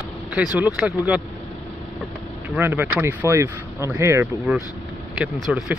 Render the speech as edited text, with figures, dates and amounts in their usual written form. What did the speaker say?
Okay, so it looks like we got around about 25 on here, but we're getting sort of